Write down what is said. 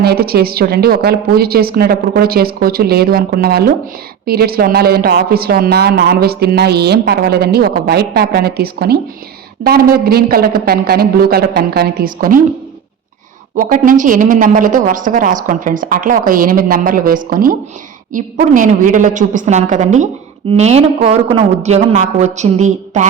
అయితే చేసి చూడండి. ఒకవేళ పూజ చేసుకునేటప్పుడు కూడా చేసుకోవచ్చు. లేదు అనుకున్న వాళ్ళు పీరియడ్స్లో ఉన్నా లేదంటే ఆఫీస్లో ఉన్నా నాన్ వెజ్ తిన్నా ఏం పర్వాలేదండి. ఒక వైట్ పేపర్ అనేది తీసుకొని దాని మీద green colour pen కానీ blue colour pen కానీ తీసుకొని 1 నుంచి 8 నెంబర్లతో వరుసగా రాసుకోండి ఫ్రెండ్స్. అట్లా ఒక 8 నెంబర్లు వేసుకొని ఇప్పుడు నేను వీడియోలో చూపిస్తున్నాను కదండి, నేను కోరుకున్న ఉద్యోగం నాకు వచ్చింది.